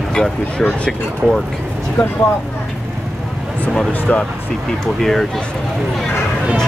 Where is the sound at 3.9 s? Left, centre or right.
Left.